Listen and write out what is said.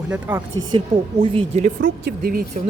Огляд акцій Сільпо у відділі фруктів. Дивіться, у